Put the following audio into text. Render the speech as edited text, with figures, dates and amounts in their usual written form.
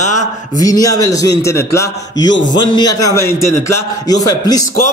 Vini avè l sou entènèt la, yo vann li atravè entènèt la, yo fè plis kòb.